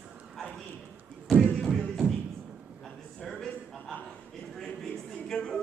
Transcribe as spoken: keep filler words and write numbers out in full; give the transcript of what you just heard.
I mean it. It really, really stinks. And the service, it really big stinkeroo.